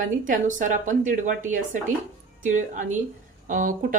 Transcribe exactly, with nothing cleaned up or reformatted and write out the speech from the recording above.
आणि त्यानुसार आपण दीड वाटी यासाठी तीळ आणि कुटा.